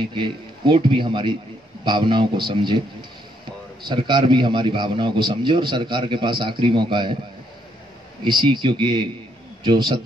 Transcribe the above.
कि कोर्ट भी हमारी भावनाओं को समझे और सरकार भी हमारी भावनाओं को समझे। और सरकार के पास आखिरी मौका है इसी, क्योंकि जो।